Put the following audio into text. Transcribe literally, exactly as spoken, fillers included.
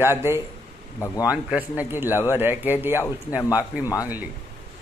राधे भगवान कृष्ण की लवर है, कह दिया, उसने माफ़ी मांग ली।